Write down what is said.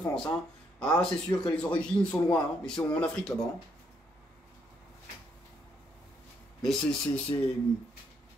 France. Hein. Ah, c'est sûr que les origines sont loin, hein. Ils sont en Afrique là-bas. Hein. Mais c'est.